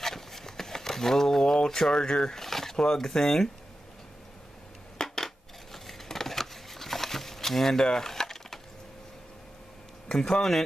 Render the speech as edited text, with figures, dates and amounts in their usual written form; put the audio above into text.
The little wall charger plug thing. And a component.